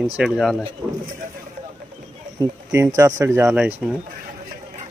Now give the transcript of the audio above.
3 set जाल है, 3-4 set जाल है इसमें।